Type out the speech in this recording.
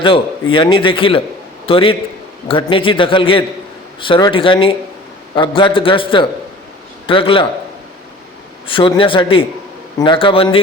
यादव यांनी देखील त्वरित घटनेची दखल घेत सर्व ठिकाणी अपघातग्रस्त ट्रकला शोधण्यासाठी नाकाबंदी.